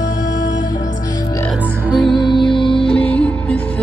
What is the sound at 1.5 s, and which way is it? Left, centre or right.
Music, centre.